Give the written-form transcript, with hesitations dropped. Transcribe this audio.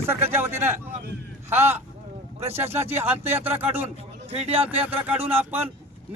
सर्कलच्या वतीनं हा प्रशासनाची अंत्ययात्रा काढून, 3D अंत्ययात्रा काढून आपण.